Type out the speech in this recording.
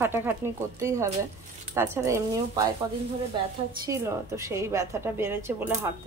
খাটাখাটনি করতেই হবে। তাছাড়া এমনিও পায়ে কদিন ধরে ব্যথা ছিল, তো সেই ব্যথাটা বেড়েছে বলে হাঁটতে।